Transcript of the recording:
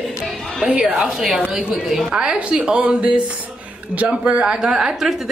But here, I'll show y'all really quickly. I actually own this jumper. I thrifted